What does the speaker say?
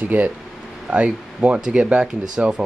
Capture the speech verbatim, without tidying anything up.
To get, I want to get back into cell phone.